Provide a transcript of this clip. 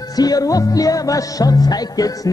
Sie ruft: Lieber Schatz, heut geht's.